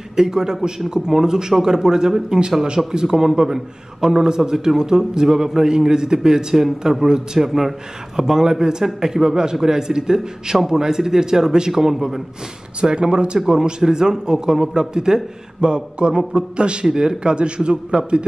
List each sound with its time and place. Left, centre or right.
0.1 s a man's voice: right
8.2 s a man's voice: centre
12.8 s a man's voice: right
16.8 s a man's voice: right